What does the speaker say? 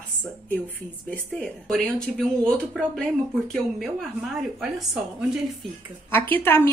Eu fiz besteira. Porém, eu tive um outro problema, porque o meu armário, olha só onde ele fica. Aqui tá a minha